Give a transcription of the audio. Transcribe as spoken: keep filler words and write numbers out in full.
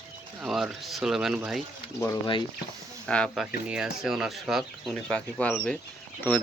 আমার সুলেমান ভাই, বড় ভাই পাখি নিয়ে আসছে, ওনার শখ, উনি পাখি পালবে। তবে।